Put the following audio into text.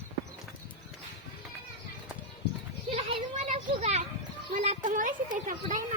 मला आता मगाशी त्याचा पुढे.